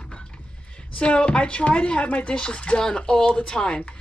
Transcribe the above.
So I try to have my dishes done all the time.